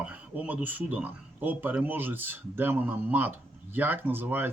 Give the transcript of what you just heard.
О Мадхусудана, о переможець демона Мадгу, як називається